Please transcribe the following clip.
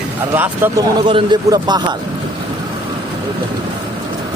আর রাস্তা তো মনে করেন যে পুরো পাহাড়।